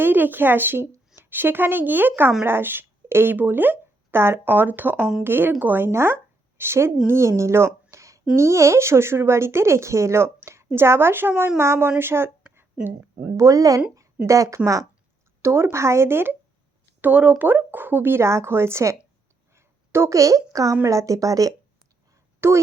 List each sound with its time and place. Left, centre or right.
0.0 s speech: right
13.3 s speech: right
15.4 s speech: right
17.0 s speech: centre; by 18.9 s right
19.5 s a sound: right
20.5 s a woman's voice: right
22.4 s speech: right